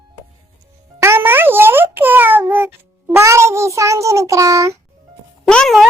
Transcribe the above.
ஆமா, எதுக்கு பாரதி சாஞ்சு நிக்கிறா? மேம்?